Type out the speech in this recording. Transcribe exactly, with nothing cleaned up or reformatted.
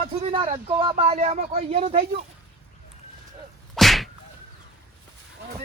સુધી ના રજકો બાબા આલે, એમાં કોઈ એનું થઈ ગયું.